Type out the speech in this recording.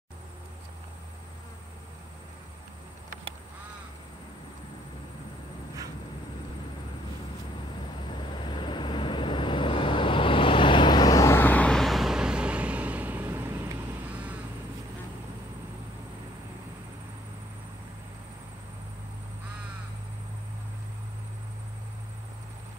(no speech)